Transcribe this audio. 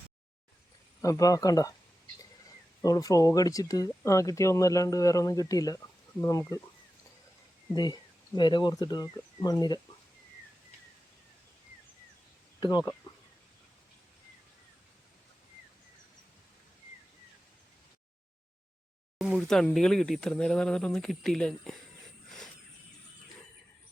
അപ്പോൾ കണ്ട, നമ്മൾ ഫ്രോഗ് അടിച്ചിട്ട് ആ കിട്ടിയ ഒന്നല്ലാണ്ട് വേറെ ഒന്നും കിട്ടിയില്ല. അപ്പോൾ നമുക്ക് ഇതേ വിര കോർത്തിട്ട് നോക്കാം, മണ്ണിര ഇട്ട് നോക്കാം. മുഴുത്ത അണ്ടികൾ കിട്ടി. ഇത്ര നേരം നടന്നിട്ടൊന്നും കിട്ടിയില്ല.